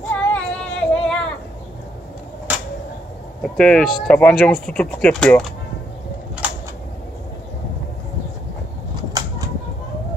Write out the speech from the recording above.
Ateş, tabancamız tutukluk yapıyor.